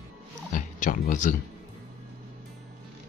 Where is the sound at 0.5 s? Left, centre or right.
Left.